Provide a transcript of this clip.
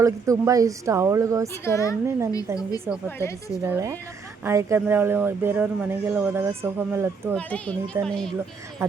ಅವಳಿಗೆ ತುಂಬ ಇಷ್ಟ. ಅವಳಿಗೋಸ್ಕರನೇ ನನ್ನ ತಂಗಿ ಸೋಫಾ ತರಿಸಿದ್ದಾಳೆ. ಯಾಕಂದರೆ ಅವಳು ಬೇರೆಯವ್ರ ಮನೆಗೆಲ್ಲ ಹೋದಾಗ ಸೋಫಾ ಮೇಲೆ ಹತ್ತು ಹತ್ತು ಕುಣಿತಾನೇ ಇದ್ಲು.